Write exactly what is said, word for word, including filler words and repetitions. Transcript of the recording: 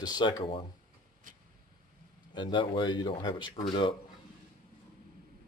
The second one, and that way you don't have it screwed up.